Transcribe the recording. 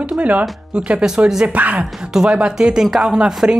Muito melhor do que a pessoa dizer: para, tu vai bater, tem carro na frente.